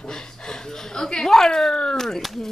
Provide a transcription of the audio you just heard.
Okay. Water!